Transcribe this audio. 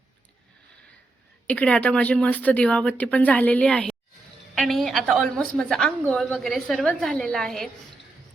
इकडे आता माझी मस्त दिवाबत्ती पण झालेली आहे आणि आता ऑलमोस्ट माझं आंघोळ वगैरे सर्वच झालेलं आहे.